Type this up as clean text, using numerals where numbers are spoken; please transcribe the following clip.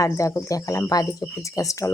আর দেখো দেখালাম বাঁদিকে ফুচকা স্টল।